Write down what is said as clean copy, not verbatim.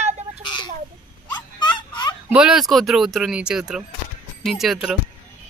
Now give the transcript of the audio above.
बोलो उसको, उतरो उतरो, नीचे उतरो, नीचे उतरो।